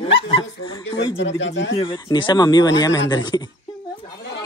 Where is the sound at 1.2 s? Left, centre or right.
Left.